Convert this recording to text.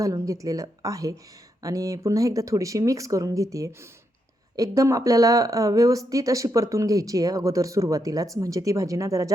घालून घेतलेलं आहे आणि पुन्हा एकदा थोडीशी मिक्स करून घेते. एकदम आपल्याला व्यवस्थित अशी परतून घ्यायची आहे अगोदर सुरुवातीलाच, म्हणजे ती भाजी ना जरा.